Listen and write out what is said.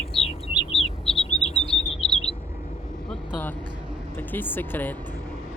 Отак. Такий секрет.